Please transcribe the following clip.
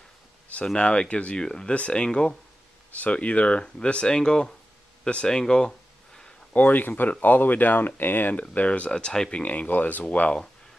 So now it gives you this angle. So either this angle, this angle, or you can put it all the way down and there's a typing angle as well.